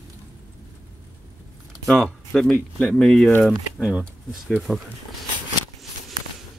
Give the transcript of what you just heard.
Oh, let me hang on, let's see if I can.